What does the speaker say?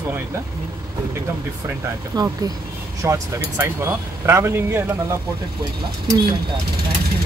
வரும். இதில் எக்தம் டிஃப்ரெண்ட்டாக இருக்கு. ஷார்ட்ஸில் வித் சைட் வரும். ட்ராவலிங்கே எல்லாம் நல்லா போட்டு போய்க்கலாம். டிஃப்ரெண்ட்டாக இருக்கு. ஃபேன்சி.